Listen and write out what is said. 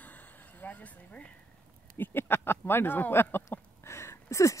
Should I just leave her? Yeah, might as well. This is